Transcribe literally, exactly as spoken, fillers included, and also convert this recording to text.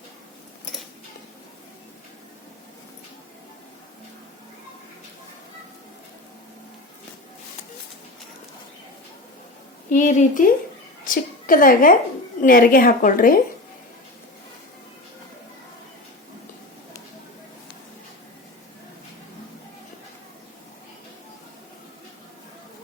ಈ ರೀತಿ ಚಿಕ್ಕದಾಗ ನೆರಿಗೆ ಹಾಕೊಳ್ರಿ.